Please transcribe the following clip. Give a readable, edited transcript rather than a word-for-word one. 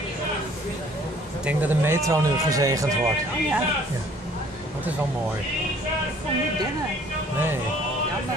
Ik denk dat de metro nu gezegend wordt. Oh ja. Ja. Dat is wel mooi. Ik kom niet binnen. Nee. Jammer.